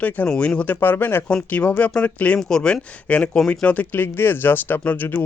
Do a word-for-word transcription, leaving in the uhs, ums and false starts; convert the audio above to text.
এখানে উইন হতে পারবেন। এখন কিভাবে আপনারা ক্লেম করবেন, এখানে কমিট নাওতে ক্লিক দিয়ে জাস্ট আপনার যদি